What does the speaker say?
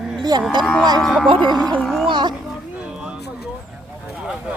เลี้ยงแต่ควายค่ะ บ่ได้เลี้ยงงัว